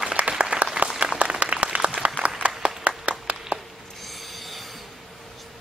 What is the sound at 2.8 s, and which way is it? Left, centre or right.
Clapping, right.